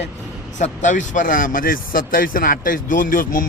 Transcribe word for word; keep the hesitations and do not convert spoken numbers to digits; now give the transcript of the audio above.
सत्तावीस पर म्हणजे सत्तावीस आणि अठ्ठावीस दोन दिवस मुंबई.